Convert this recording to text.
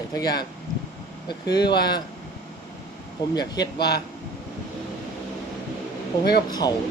สักอย่าง ก็คือว่า ผมอยากเฮ็ดว่า ผมเฮ็ดกับข้าว